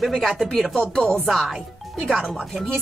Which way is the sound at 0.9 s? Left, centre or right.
Centre.